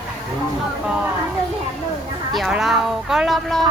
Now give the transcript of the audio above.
ก็ เดี๋ยวเราก็รอบๆ